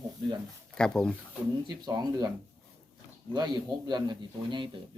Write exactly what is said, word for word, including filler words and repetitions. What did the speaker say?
หกเดือน ครับผม ขุนสิบสองเดือนเหลืออีกหกเดือนก็สิตัวใหญ่เติบ